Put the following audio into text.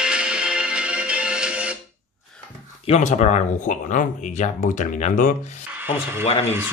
Y vamos a probar algún juego, ¿no? Y ya voy terminando. Vamos a jugar a mi.